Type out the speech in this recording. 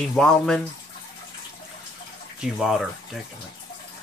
Wildman. Gene Wilder. Dadgummit.